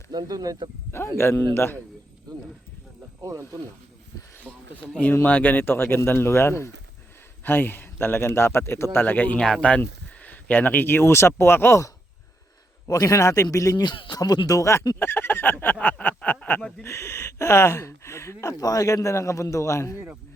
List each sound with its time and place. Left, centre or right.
0.1 s speech: right
0.9 s speech: left
3.2 s speech: right
4.4 s speech: centre
9.4 s speech: centre; by 11.9 s left
12.9 s speech: left
13.7 s speech: left
14.6 s speech: left
14.9 s a sound: left
16.8 s speech: left
18.6 s speech: left